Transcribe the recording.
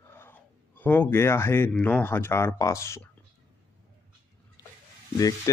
हो गया है 9500। देखते।